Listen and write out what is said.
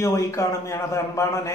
வீடியோவை காணும் எனது அன்பான.